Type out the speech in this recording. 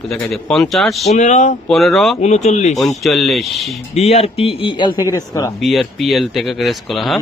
দেখাই দিই। 50 15 15 39। 39। BRPEL থেকে রেস করা। BRPL থেকে রেস করা, হ্যাঁ।